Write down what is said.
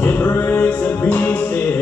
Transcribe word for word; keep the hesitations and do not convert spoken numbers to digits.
It breaks in pieces.